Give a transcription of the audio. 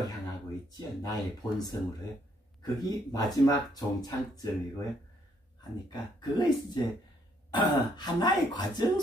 향하고 있지요. 나의 본성으로요. 그게 마지막 종착점이고요. 하니까 그거 이제 하나의 과정.